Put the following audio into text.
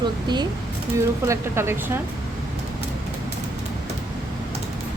সত্যি বিউটিফুল একটা কালেকশন।